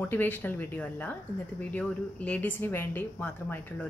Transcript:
Motivational video അല്ല. ഇന്നത്തെ video ഒരു ലേഡീസിന് വേണ്ടി മാത്രമായിട്ടുള്ള.